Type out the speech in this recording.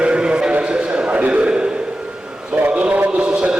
Construction ಮಾಡಿದೆ. So ಅದನ್ನು ಒಂದು ಸುಸಜ್ಜಿತ.